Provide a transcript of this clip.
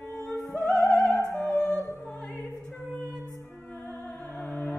Fertile life transplant.